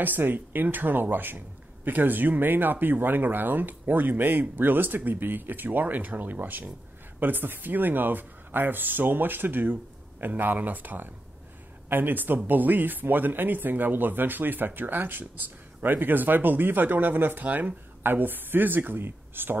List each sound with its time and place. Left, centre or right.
0.0 s speech: right
18.0 s speech: right